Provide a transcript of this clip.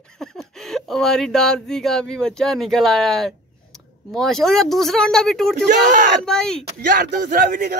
हमारी डार्सी का भी बच्चा निकल आया है माशा। यार दूसरा अंडा भी टूट चुका है भाई। यार दूसरा भी निकल।